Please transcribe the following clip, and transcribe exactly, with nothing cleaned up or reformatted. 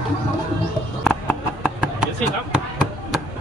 Xịn lắm.